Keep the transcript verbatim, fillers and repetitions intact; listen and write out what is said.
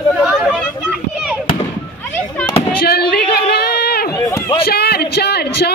जल्दी करो। चार चार चार।